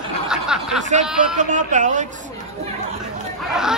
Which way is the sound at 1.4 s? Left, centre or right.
Right.